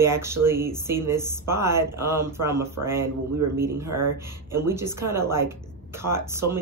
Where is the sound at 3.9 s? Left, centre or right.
Right.